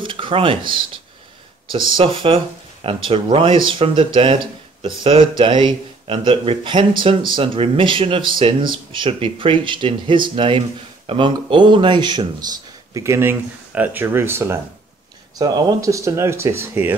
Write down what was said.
Christ to suffer and to rise from the dead the third day, and that repentance and remission of sins should be preached in his name among all nations, beginning at Jerusalem. So I want us to notice here